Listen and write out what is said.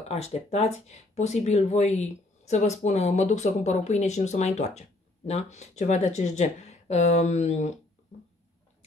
Așteptați. Posibil voi să vă spună: mă duc să cumpăr o pâine și nu se mai întoarce. Da? Ceva de acest gen.